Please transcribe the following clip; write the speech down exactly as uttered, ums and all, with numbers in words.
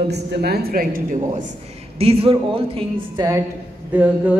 The man's right to divorce. These were all things that the girl.